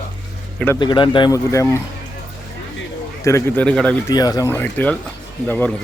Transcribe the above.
இடத்துக்கு இடம், டைமுக்கு டைம், தெருக்கு தெரு கடை வித்தியாசம் ரேட்டுகள். இந்த பாருங்க.